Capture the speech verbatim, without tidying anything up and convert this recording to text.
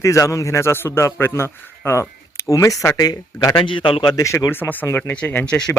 जाणून घेण्याचा सुद्धा प्रयत्न अ, उमेश साठे, घाटंजीचे तालुका अध्यक्ष गवळी समाज संघटनेचे, यांच्याशी.